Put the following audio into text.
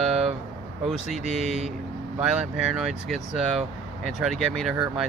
OCD, violent paranoid schizo, and try to get me to hurt my.